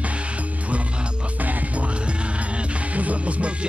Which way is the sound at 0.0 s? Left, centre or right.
Right.